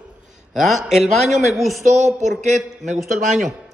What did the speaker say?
¿Verdad? El baño me gustó. ¿Por qué me gustó el baño?